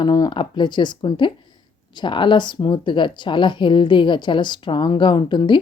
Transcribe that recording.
మనం అప్లై చేసుకుంటే చాలా స్మూత్గా, చాలా హెల్తీగా, చాలా స్ట్రాంగ్గా ఉంటుంది.